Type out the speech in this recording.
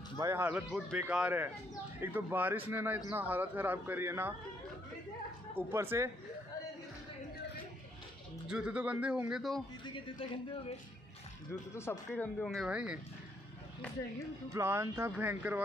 भाई हालत बहुत बेकार है। एक तो बारिश ने ना इतना हालत ख़राब करी है ना, ऊपर से जूते तो गंदे होंगे, तो जूते गंदे हो गए, जूते तो सबके गंदे होंगे भाई। प्लान था भयंकर।